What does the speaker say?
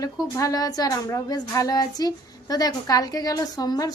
খুব ভালো আছো আর আমরাও বেশ ভালো আছি। তো দেখো, কালকে গেল সোমবার।